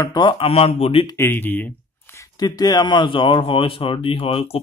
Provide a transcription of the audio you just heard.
আমাৰ বডিত এৰি দিয়ে। তেতিয়া আমাৰ জ্বৰ হয়, চৰ্দি হয়।